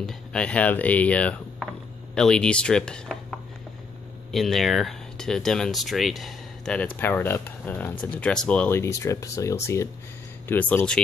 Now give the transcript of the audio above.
I have a LED strip in there to demonstrate that it's powered up. It's an addressable LED strip, so you'll see it do its little